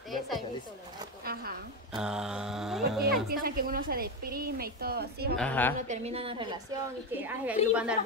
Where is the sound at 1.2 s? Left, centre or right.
Right.